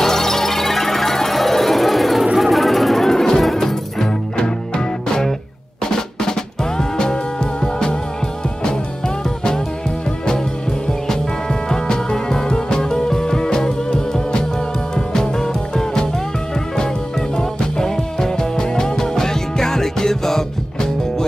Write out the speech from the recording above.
Well, you gotta give up.